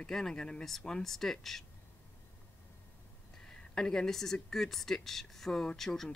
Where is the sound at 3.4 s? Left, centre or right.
Centre.